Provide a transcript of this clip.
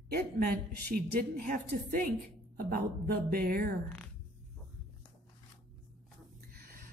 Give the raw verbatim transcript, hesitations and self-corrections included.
It meant she didn't have to think about the bear.